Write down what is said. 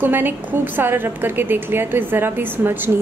को मैंने खूब सारा रब करके देख लिया है तो ज़रा भी स्मज नहीं।